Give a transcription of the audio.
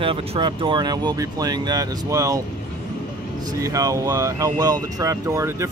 Have a trapdoor, and I will be playing that as well. See how well the trapdoor, the